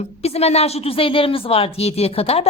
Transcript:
Bizim enerji düzeylerimiz vardı 7'ye kadar.